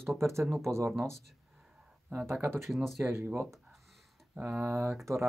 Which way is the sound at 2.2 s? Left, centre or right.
Right.